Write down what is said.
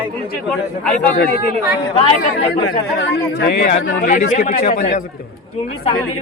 तुमची गोष्ट ऐका नाही दिली का ऐकत नाही प्रशासन? नहीं, आज लेडीज के पीछे अपन जा सकते हो. तुम्ही सांगली.